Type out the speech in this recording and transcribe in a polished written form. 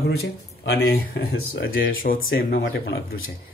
અઘરું છે અને જે શોધશે એમના માટે પણ અઘરું છે.